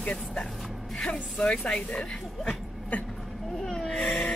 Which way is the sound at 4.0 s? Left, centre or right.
Centre.